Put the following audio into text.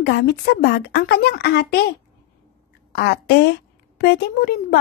Gamit sa bag ang kanyang ate. Ate, pwede mo rin ba